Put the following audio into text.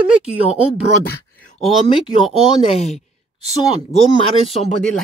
Make your own brother or make your own son go marry somebody like.